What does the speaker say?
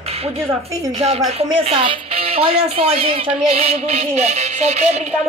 O desafio já vai começar. Olha só, gente, a minha amiga Dudinha só quer brincar no